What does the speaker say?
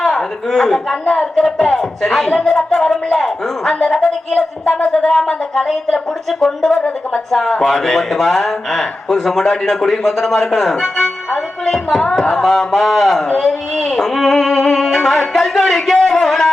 எதுக்கு? அந்த கண்ணா இருக்கிறப்ப சரி. அதுல இருந்து ரத்தம் வரும்ல, அந்த ரத்தத்தை கீழே சிந்தாம சிதறாம அந்த கலையத்துல புடிச்சு கொண்டு வர்றதுக்கு மச்சான். அது மட்டுமா? புருஷன் பொண்டாட்டினா குடியும் கொத்தனமா இருக்கணும். அதுக்குள்ளேயுமா? ஆமா ஆமா. சரி. மக்கள் குடிக்க போனா.